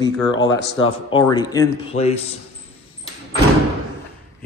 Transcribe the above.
Speaker, all that stuff already in place.